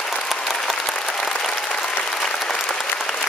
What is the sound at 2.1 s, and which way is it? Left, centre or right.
Applause, centre.